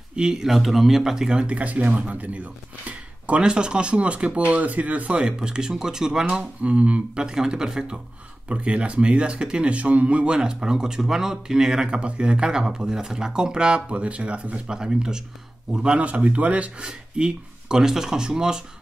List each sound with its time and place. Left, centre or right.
0.1 s speech: centre; by 2.5 s right
3.3 s speech: centre
5.2 s speech: centre
6.6 s speech: right
7.2 s speech: centre
17.1 s speech: centre